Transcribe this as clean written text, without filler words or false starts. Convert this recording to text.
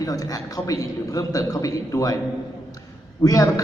ที่เราจะ add เข้าไปอีกหรือเพิ่มเติมเข้าไปอีกด้วย We have